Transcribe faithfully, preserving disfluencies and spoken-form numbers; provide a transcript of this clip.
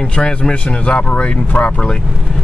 Transmission is operating properly.